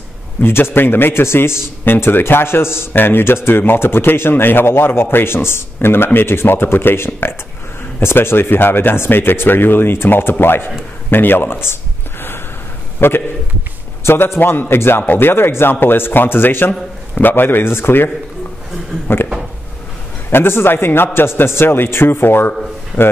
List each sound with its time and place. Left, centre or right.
0.4 s a man's voice: left
11.1 s a sound: left
13.0 s a man's voice: left
20.2 s a man's voice: left